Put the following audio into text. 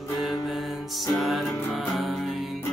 Live inside of mine.